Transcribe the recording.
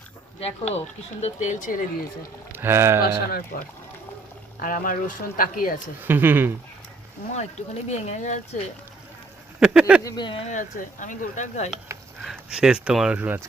দেখো কি সুন্দর তেল ছেড়ে দিয়েছে কষানোর পর। আর আমার রসুন তাকিয়ে আছে। মা একটুখানি ভেঙে গেছে, এই যে ভেঙে গেছে, আমি গোটা খাই। শেষ তোমার রসুন আজকে।